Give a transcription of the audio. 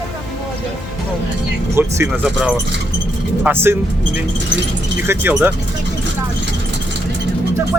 Ну, хоть сына забрала. А сын не хотел, да?